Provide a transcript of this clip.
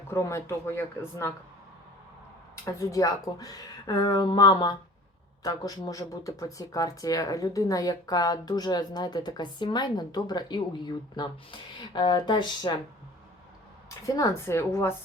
Кроме того, як знак зодіаку. Мама також може бути по цій карті. Людина, яка дуже, знаєте, така сімейна, добра і уютна. Далі. Фінанси у вас.